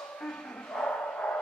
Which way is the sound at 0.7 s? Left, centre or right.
Left.